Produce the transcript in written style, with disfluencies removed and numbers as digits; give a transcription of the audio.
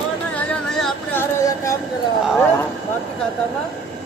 અહીંયા નહીં, આપણે હારે અહીંયા કામ કરવાનું, બાકી ખાતામાં.